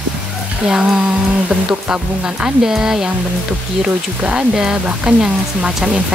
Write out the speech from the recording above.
Yang bentuk tabungan ada, yang bentuk giro juga ada, bahkan yang semacam investasi.